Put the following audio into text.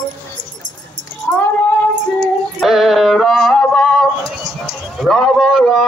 Hare Krishna. Rama Rama.